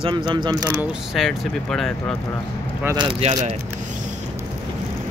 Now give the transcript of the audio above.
जम जम जम जम उस साइड से भी पड़ा है, थोड़ा थोड़ा थोड़ा थोड़ा ज़्यादा है।